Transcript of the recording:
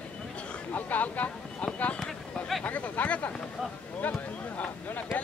हल्का हल्का हल्का, आगे सर, आगे सर।